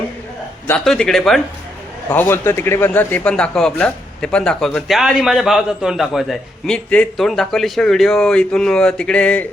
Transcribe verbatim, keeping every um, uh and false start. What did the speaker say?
जातोय तिकडे पण. भाऊ बोलतो तिकडे पण जा, ते पण दाखव आपलं, ते पण दाखव. पण त्याआधी माझ्या भावाचं तोंड दाखवायचं आहे. मी ते तोंड दाखवल्याशिवाय व्हिडिओ इथून अं, तिकडे.